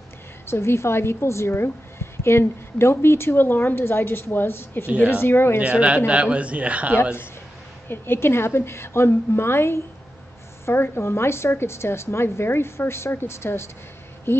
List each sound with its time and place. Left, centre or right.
0.5 s a woman's voice: left
5.6 s speech: right
7.9 s a woman's voice: left